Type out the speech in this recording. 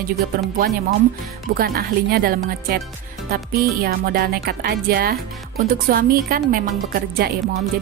Juga perempuan ya Mom, bukan ahlinya dalam mengecat, tapi ya modal nekat aja. Untuk suami kan memang bekerja ya Mom.